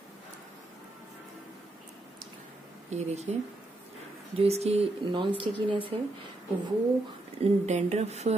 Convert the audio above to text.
ये देखिए, जो इसकी नॉन स्टिकीनेस है वो डैंड्रफ।